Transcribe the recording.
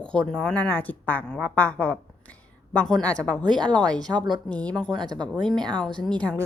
คลเนาะนานาจิตตังว่าป่ะแบบบางคนอาจจะแบบเฮ้ยอร่อยชอบรสนี้ บางคนอาจจะแบบเฮ้ยไม่เอาฉันมีทางเลือก